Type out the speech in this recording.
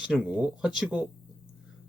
치는 거고, 허치고.